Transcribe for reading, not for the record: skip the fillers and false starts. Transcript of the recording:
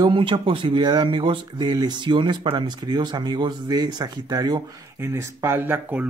Veo mucha posibilidad, amigos, de lesiones para mis queridos amigos de Sagitario en espalda, columna.